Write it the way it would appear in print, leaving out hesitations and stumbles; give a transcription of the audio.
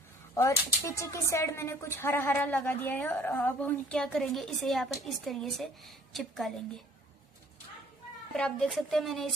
और पीछे की साइड मैंने कुछ हरा हरा लगा दिया है। और अब हम क्या करेंगे, इसे यहाँ पर इस तरीके से चिपका लेंगे। पर आप देख सकते हैं मैंने इसे।